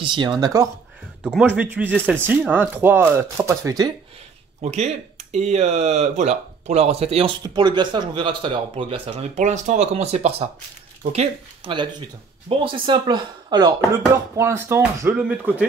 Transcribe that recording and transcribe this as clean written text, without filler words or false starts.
Ici, hein, d'accord? Donc moi je vais utiliser celle-ci, hein, trois pâtes feuilletées. Ok? Et voilà pour la recette. Et ensuite pour le glaçage, on verra tout à l'heure pour le glaçage. Mais pour l'instant, on va commencer par ça. Ok? Allez, à tout de suite. Bon, c'est simple. Alors, le beurre, pour l'instant, je le mets de côté.